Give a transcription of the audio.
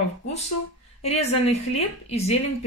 По вкусу, резанный хлеб и зелень.